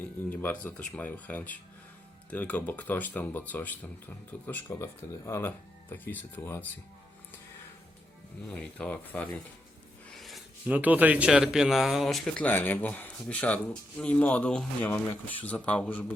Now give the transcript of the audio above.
I nie bardzo też mają chęć. Tylko bo ktoś tam, bo coś tam, to szkoda wtedy, ale w takiej sytuacji. No i to akwarium. No tutaj cierpię na oświetlenie, bo wysiadł mi moduł, nie mam jakoś zapału, żeby